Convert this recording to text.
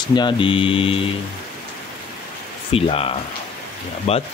Di villa ya, batu.